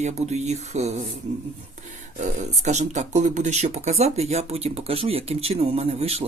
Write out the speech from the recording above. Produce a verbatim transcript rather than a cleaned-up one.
Я буду їх, е, м, е, скажімо так, коли буде що показати, я потім покажу, яким чином у мене вийшло.